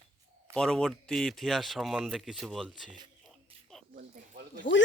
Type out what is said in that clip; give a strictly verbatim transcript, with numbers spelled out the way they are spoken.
পরবর্তী ইতিহাস সম্বন্ধে কিছু বলছি।